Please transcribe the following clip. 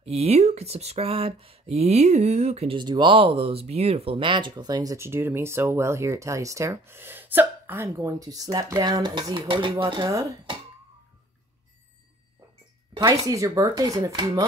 You can subscribe. You can just do all those beautiful, magical things that you do to me so well here at Taliah's Tarot. So I'm going to slap down the holy water. Pisces, your birthday's in a few months.